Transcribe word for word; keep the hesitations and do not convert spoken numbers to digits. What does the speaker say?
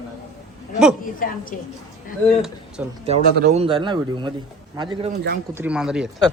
आमचे. चल, तेवढा तर राहून जाईल ना व्हिडिओ मध्ये. माझ्याकडे पण जाम कुत्री मांजरी आहेत.